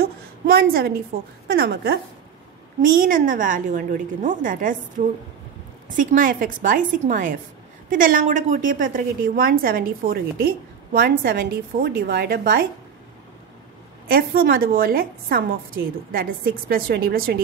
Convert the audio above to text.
174. അപ്പോൾ നമുക്ക് മീൻ എന്ന വാല്യൂ കണ്ടുപിടിക്കുന്നു, that is through sigma F X by sigma F. ഇതെല്ലാം കൂടെ കൂട്ടിയപ്പോൾ എത്ര കിട്ടി? 174 കിട്ടി. 174 ഡിവൈഡ് ബൈ എഫും അതുപോലെ സം ഓഫ് ചെയ്തു, that is 6 plus 20 plus 20.